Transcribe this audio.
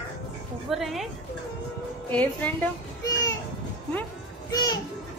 ఎవరే? ఏ ఫ్రెండ్?